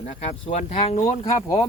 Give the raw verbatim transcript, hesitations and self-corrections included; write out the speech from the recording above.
นะครับ ส่วนทางโน้นครับผม